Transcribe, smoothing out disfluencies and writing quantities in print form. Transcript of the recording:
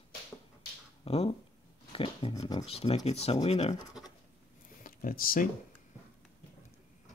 Oh, okay, looks like it's a winner. Let's see.